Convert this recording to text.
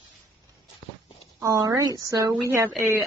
Alright, so we have a